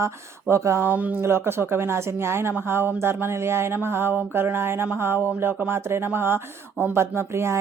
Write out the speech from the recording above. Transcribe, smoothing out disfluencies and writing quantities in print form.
ఓం లోకశోక వినాశిన్యాయ నమః. ఓం ధర్మనిలయాయ నమః. ఓం కరుణాయ నమః. ఓం లోకమాత్రే నమః. ఓం పద్మప్రియాయ.